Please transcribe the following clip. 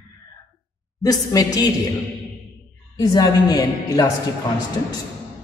This material is having an elastic constant.